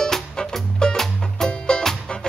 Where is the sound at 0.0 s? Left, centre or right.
Centre.